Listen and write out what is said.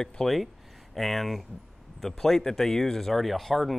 Plate, and the plate that they use is already a hardened